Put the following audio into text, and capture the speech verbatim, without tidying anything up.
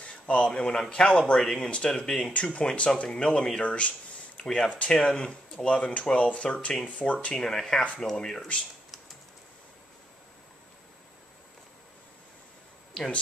Um, and when I'm calibrating, instead of being two point something millimeters, we have ten, eleven, twelve, thirteen, fourteen and a half millimeters. And